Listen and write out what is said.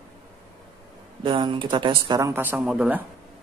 Dan kita tes sekarang pasang modulnya.